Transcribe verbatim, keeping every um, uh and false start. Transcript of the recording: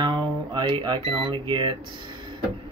Now I, I can only get.